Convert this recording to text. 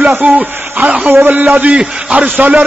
লাহু হুয়াল্লাযী আরসালা।